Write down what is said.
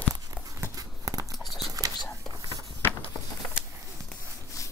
Esto es interesante.